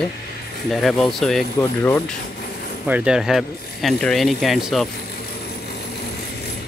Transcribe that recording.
There have also a good road where there have enter any kinds of.